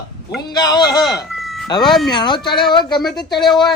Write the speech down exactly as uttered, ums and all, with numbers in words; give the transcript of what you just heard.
ઊંઘ આવે હ. હવે મેણો ચડ્યો હોય, ગમે તે ચડ્યો હોય.